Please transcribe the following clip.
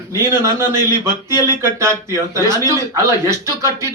ನೀನು ನನ್ನನ್ನು ಇಲ್ಲಿ ಭಕ್ತಿಯಲ್ಲಿ ಕಟ್ಟಾಕ್ತೀಯ ಅಂತ. ನಾನಿಲ್ಲಿ ಎಷ್ಟು ಅಲ್ಲ, ಎಷ್ಟು ಕಟ್ಟಿದ್ರು.